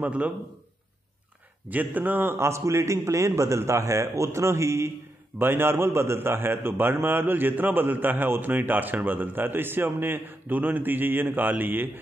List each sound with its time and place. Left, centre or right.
0.0 s a man's voice: right
1.7 s a man's voice: right